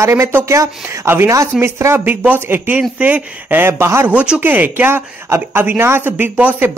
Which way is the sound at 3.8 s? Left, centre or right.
Right.